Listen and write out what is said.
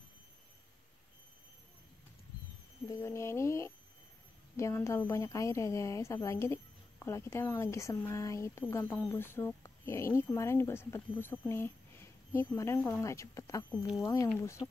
Begonia ini jangan terlalu banyak air ya guys, apalagi kalau kita emang lagi semai itu gampang busuk ya. Ini kemarin juga sempat busuk nih. Ini kemarin kalau nggak cepet aku buang yang busuk,